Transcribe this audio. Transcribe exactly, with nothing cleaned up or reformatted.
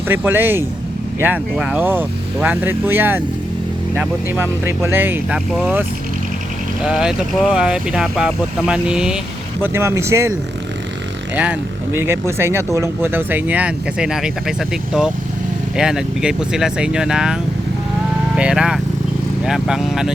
Triple A. Yan, tuwa, oh, two hundred po yan. Inabot ni Ma'am Triple A. Tapos, ah, ito po ay pinapaabot naman ni abot ni Ma'am Michelle. Ayan, bumigay po sa inyo, tulong po daw sa inyo yan. Kasi nakita kayo sa TikTok. Ayan, nagbigay po sila sa inyo ng pera. Ayan, pang ano.